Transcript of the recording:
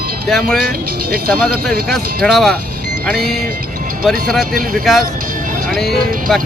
त्यामुळे एक समाजाचा विकास घडावा आणि परिसरातील विकास आणि बाकी.